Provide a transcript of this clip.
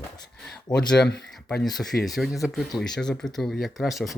Отже, пані Софія сьогодні запитувала і ще запитувала, як краще.